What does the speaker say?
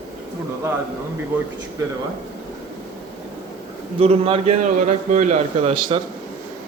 Burada da albinonun bir boy küçükleri var. Durumlar genel olarak böyle arkadaşlar.